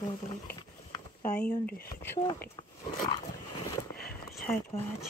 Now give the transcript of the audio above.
넣어드릴게요. 라이언도 있어. 추억이. 잘 둬야지.